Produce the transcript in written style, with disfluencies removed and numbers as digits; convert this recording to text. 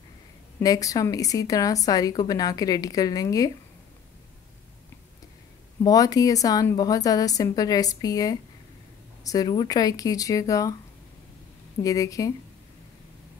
Next हम इसी तरह सारी को बना के रेडी कर लेंगे। बहुत ही आसान, बहुत ज़्यादा सिंपल रेसिपी है, ज़रूर ट्राई कीजिएगा। ये देखें।